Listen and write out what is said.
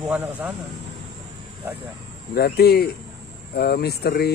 Hubungannya ke sana. Nggak ada. Berarti misteri.